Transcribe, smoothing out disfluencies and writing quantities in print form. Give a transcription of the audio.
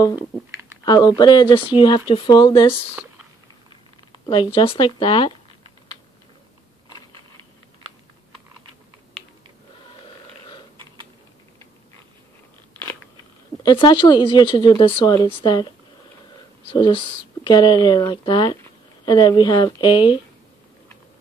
I'll open it. Just you have to fold this just like that. It's actually easier to do this one instead. So just get it in like that. And then we have A.